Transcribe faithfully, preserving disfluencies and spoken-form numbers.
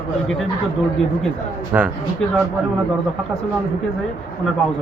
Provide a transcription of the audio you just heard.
ওই গেটের ভিতর দৌড় দিয়ে ঢুকে যায়। হ্যাঁ। ঢুকে যাওয়ার পরে ওনার দরজা ফাঁকা ছিল, আমি ঢুকে যাই ওনার পাও।